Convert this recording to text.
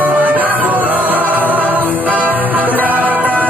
Μια φορά. Κράτα.